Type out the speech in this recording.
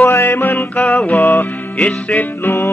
ay menkawa, isitlo.